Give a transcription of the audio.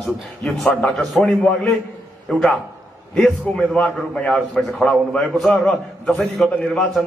यो doctor स्वर्णिम वाग्ले एउटा देशको उम्मेद्वारको रूपमा यहाँहरू समक्ष खडा हुनुभएको छ र जसरी गत निर्वाचन।